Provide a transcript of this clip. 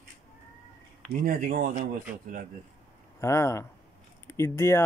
Minadigan odamga sotiladi. Ha. Ideal.